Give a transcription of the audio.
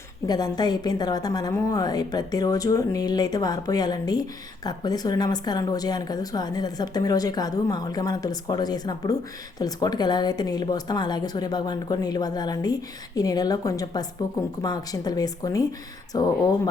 ఇంకా అదంతా అయిపోయిన తర్వాత మనము ప్రతిరోజు నీళ్ళు అయితే వారిపోయాలండి. కాకపోతే సూర్య నమస్కారం రోజే అని కాదు, సో అది రథసప్తమి రోజే కాదు, మామూలుగా మనం తులసికోట చేసినప్పుడు తులసికోటకి ఎలాగైతే నీళ్ళు పోస్తామో అలాగే సూర్యభగవానుడికి కూడా నీళ్ళు వదలాలండి. ఈ నీళ్ళలో కొంచెం పసుపు, కుంకుమ, అక్షింతలు వేసుకొని సో ఓం.